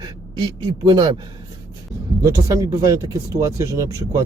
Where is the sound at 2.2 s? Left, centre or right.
Centre.